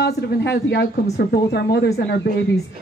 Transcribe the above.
Positive and healthy outcomes for both our mothers and our babies.